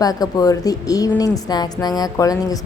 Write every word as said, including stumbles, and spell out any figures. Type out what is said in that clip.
பார்க்க போகிறது evening snacks தாங்க. குழந்தைங்க.